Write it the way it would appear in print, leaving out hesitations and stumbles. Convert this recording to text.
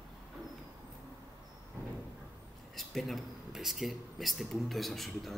Es pena, es que este punto es absolutamente